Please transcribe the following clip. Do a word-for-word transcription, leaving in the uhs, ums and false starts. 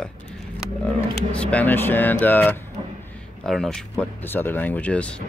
I don't know, Spanish and uh, I don't know what this other language is.